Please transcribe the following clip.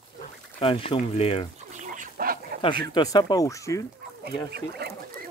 Kanë shumë vlerë. Tash këto sa pa ushqyer, ja si.